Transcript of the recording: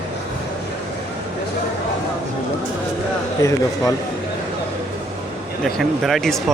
এই হলো ফল, দেখেন ভ্যারাইটিস ফল।